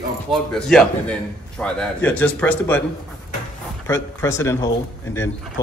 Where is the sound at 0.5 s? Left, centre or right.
Centre.